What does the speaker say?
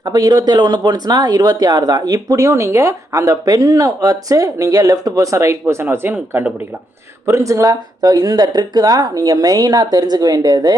அப்போ 27 1 போணுச்சுன்னா 26 தான். இப்படியும் நீங்கள் அந்த பெண்ணை வச்சு நீங்கள் left position right position வச்சு நீங்கள் கண்டுபிடிக்கலாம். புரிஞ்சுங்களா? ஸோ இந்த ட்ரிக்கு தான் நீங்கள் மெயினாக தெரிஞ்சுக்க வேண்டியது.